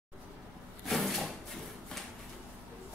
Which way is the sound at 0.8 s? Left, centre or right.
Centre.